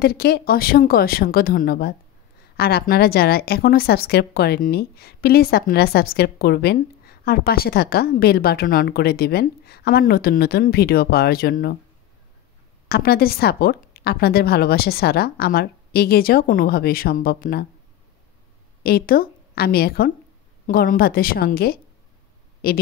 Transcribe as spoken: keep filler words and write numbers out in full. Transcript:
আপনাদেরকে অসংখ্য অসংখ্য ধন্যবাদ। আর আপনারা যারা এখনও সাবস্ক্রাইব করেননি, প্লিজ আপনারা সাবস্ক্রাইব করবেন আর পাশে থাকা bell button on করে দিবেন আমার নতুন নতুন ভিডিও পাওয়ার জন্য। আপনাদের সাপোর্ট, আপনাদের ভালোবাসা ছাড়া আমার এগিয়ে যাওয়া কোনোভাবেই সম্ভব না। এই তো আমি এখন গরম ভাতের সঙ্গে।